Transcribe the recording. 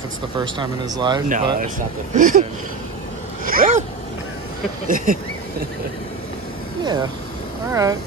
It's the first time in his life. No, it's not the first time. Yeah. All right.